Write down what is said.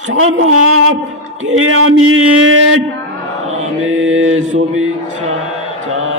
Samādiyāmi. Kāmesu micchācārā.